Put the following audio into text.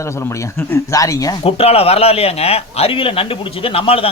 சொல்ல முடியும், சாரிங்க. குற்றால வரலாறுலையாங்க அருவியில நண்டு பிடிச்சது நம்மளால.